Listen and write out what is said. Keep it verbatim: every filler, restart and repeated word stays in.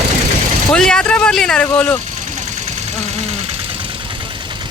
फुल यात्रा भरली ना रे गोलू.